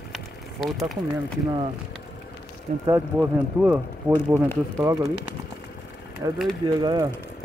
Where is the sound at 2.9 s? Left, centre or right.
Centre.